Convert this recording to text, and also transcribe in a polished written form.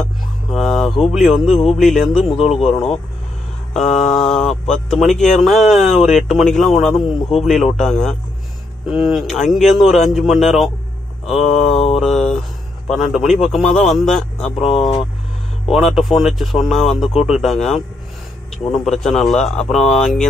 ஹூப்ளி வந்து ஹூப்ளிலேருந்து முதலுக்கு வரணும். 10 மணிக்கு ஏறினா ஒரு 8 மணிக்கெலாம் கொண்டாந்து ஹூப்ளியில் விட்டாங்க. அங்கேருந்து ஒரு 5 மணி நேரம், ஒரு 12 மணி பக்கமாக தான் வந்தேன். அப்புறம் ஓனர்கிட்ட ஃபோன் வச்சு சொன்னால் வந்து கூப்பிட்டுக்கிட்டாங்க, ஒன்றும் பிரச்சனை இல்லை. அப்புறம் அங்கே.